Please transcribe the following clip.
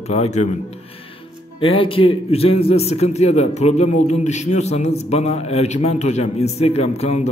Toprağa gömün. Eğer ki üzerinizde sıkıntı ya da problem olduğunu düşünüyorsanız bana Ercüment Hocam Instagram kanalında.